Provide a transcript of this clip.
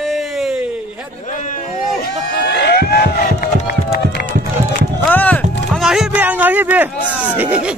Anga hi be, anga hi be.